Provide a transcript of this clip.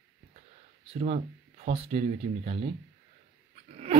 सुरुमा first derivative निकाल्ने।